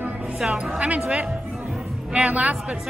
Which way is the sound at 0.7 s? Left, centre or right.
Right.